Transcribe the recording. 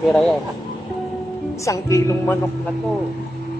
Pera yan. Isang kilong manok na to.